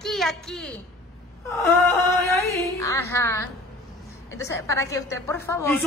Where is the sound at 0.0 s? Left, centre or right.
Centre.